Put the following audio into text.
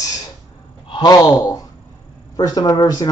Hull. First time I've ever seen